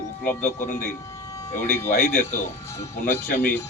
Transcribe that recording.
उपलब्ध करून देईल एवढी ग्वाही देतो आणि पुनश्च मी.